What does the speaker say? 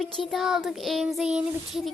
Bir kedi aldık evimize, yeni bir kedi.